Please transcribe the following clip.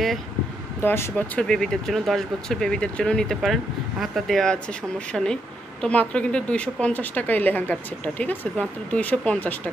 10 বছর বেবিদের জন্য, 10 বছর বেবিদের জন্য নিতে পারেন, হাতা দেওয়া আছে, সমস্যা নেই। তো মাত্র কিন্তু 250 টাকা এই লেহেঙ্গার সেটটা, ঠিক আছে, মাত্র 250 টাকা।